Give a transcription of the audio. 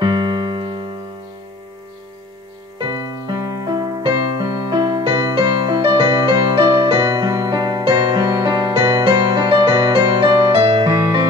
(no speech)